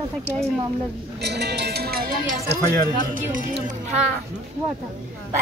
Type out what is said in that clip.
था क्या ये मामला? FIR। हाँ। हुआ था।